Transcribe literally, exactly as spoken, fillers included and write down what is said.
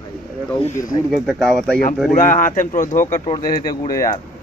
टूट गए तो का बताइए। हम पूरा हाथ में तोड़ धो कर तोड़ दे रहे थे गुड़े यार।